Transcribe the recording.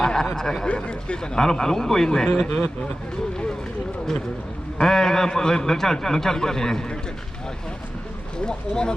나는 뭔 거 있네. 에이, 그 명찰 보지. 5만 원.